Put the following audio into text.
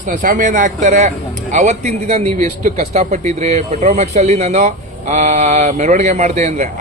ಶಾಮಿಯಾನ ಹಾಕ್ತಾರೆ. ಅವತ್ತಿನ ದಿನ ನೀವು ಎಷ್ಟು ಕಷ್ಟಪಟ್ಟಿದ್ರಿ. ಪೆಟ್ರೋಮ್ಯಾಕ್ಸ್ ಅಲ್ಲಿ ನಾನು ಮೆರವಣಿಗೆ ಮಾಡಿದೆ ಅಂದ್ರೆ.